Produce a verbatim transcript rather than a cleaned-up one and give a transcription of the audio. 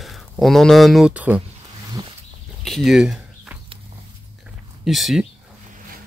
On en a un autre qui est ici.